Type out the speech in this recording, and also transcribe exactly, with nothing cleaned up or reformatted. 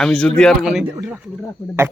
আমি যদি আর মানে।